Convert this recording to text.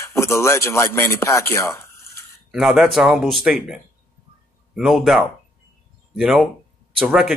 With a legend like Manny Pacquiao. Now that's a humble statement. No doubt. You know, to recognize.